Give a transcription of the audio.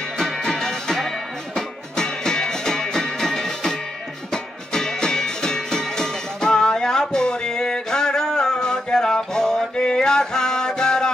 मायापुरी घण तेरा भोटिया खाकरा।